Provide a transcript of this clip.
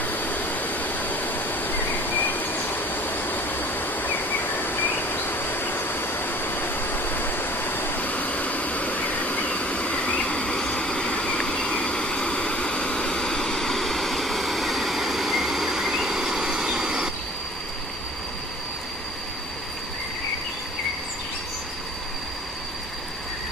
(no speech)